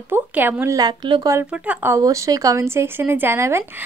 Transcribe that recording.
কেমন লাগলো গল্পটা অবশ্যই কমেন্ট সেকশনে জানাবেন।